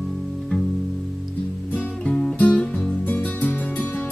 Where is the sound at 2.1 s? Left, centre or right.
Centre.